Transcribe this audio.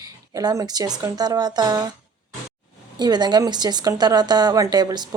ఇలా మిక్స్ చేసుకున్న తర్వాత, ఈ విధంగా మిక్స్ చేసుకున్న తర్వాత 1 టేబుల్ స్పూన్.